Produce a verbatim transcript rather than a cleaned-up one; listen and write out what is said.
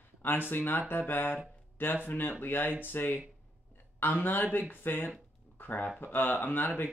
Honestly, not that bad. Definitely, I'd say I'm not a big fan. Crap. Uh, I'm not a big